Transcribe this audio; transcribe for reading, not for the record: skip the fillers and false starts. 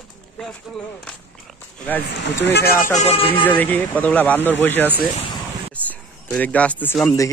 Guys, খিচুড়ি খেয়ে আসার পর ব্রিজে দেখি কতগুলা বান্দর বসে আছে। তো এদিক দিয়ে আসতেছিলাম, দেখি।